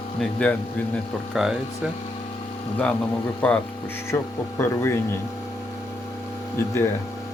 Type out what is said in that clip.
Ніде він не торкається. В даному випадку, що по первині йде.